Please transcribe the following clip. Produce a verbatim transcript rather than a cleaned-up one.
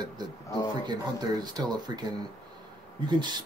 The, the Oh. freaking hunters tell a freaking... You can.